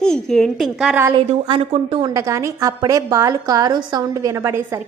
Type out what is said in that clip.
ఏంటి ఇంకా రాలేదు అనుకుంటూ ఉండగానే అప్పుడే బాలు కారు సౌండ్ వినబడేసరికి.